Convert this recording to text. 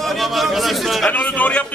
Ben onu doğru yaptım.